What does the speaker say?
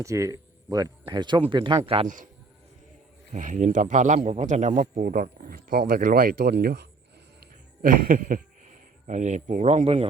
สิเปิดให้ชมเป็นทางการ อินทผลัมก็พัฒนามาปลูกดอกเพาะไว้ก็100ต้นอยู่ อันนี้ปลูกร่องเบิ่ง